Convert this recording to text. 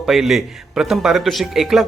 पहिले. प्रथम पारितोषिक 1 लाख.